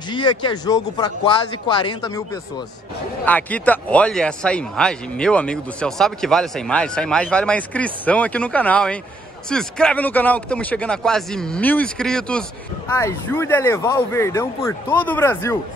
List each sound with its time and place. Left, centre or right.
0.1 s speech: centre
3.3 s speech: centre